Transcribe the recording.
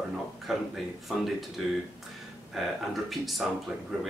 are not currently funded to do, and repeat sampling where we